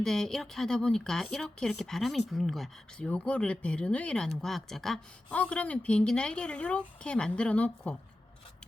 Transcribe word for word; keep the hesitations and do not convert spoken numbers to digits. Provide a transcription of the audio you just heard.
근데 이렇게 하다 보니까 이렇게 이렇게 바람이 부는 거야. 그래서 요거를 베르누이라는 과학자가 어 그러면 비행기 날개를 이렇게 만들어 놓고.